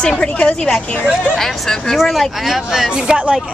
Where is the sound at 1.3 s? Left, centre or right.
Centre.